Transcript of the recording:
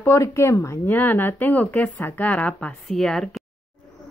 Porque mañana tengo que sacar a pasear.